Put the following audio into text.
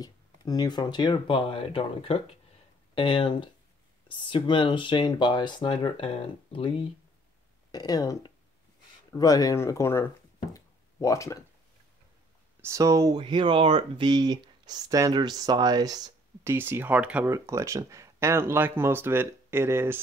New Frontier by Darwyn Cooke, and Superman Unchained by Snyder and Lee, and right here in the corner, Watchmen. So here are the standard size DC hardcover collection, and like most of it, it is